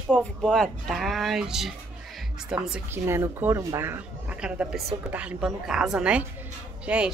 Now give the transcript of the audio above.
Povo, boa tarde. Estamos aqui, né, no Corumbá. A cara da pessoa que eu tava limpando casa, né? Gente,